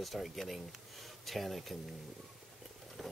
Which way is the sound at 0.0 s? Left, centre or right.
Centre.